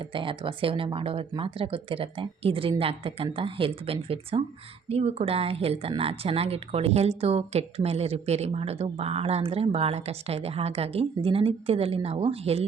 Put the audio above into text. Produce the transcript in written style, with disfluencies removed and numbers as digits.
ಅಥವಾ ಸೇವನೆ ಮಾಡೋರಿಗೆ ಮಾತ್ರ ಗೊತ್ತಿರುತ್ತೆ ಇದರಿಂದ ಆಗ್ತಕ್ಕಂಥ ಹೆಲ್ತ್ ಬೆನಿಫಿಟ್ಸು. ನೀವು ಕೂಡ ಹೆಲ್ತನ್ನು ಚೆನ್ನಾಗಿಟ್ಕೊಳ್ಳಿ. ಹೆಲ್ತು ಕೆಟ್ಟ ಮೇಲೆ ರಿಪೇರಿ ಮಾಡೋದು ಭಾಳ ಅಂದರೆ ಭಾಳ ಕಷ್ಟ ಇದೆ. ಹಾಗಾಗಿ ದಿನನಿತ್ಯದಲ್ಲಿ ನಾವು.